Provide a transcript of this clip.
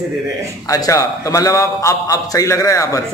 दे रहे हैं। अच्छा, तो मतलब आप सही लग रहा है यहाँ पर?